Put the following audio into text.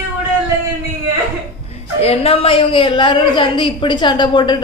கூட இல்லைங்க நீங்க. என்னம்மா இவங்க எல்லாரும் சேர்ந்து இப்படி சண்டை போட்டுட்டு.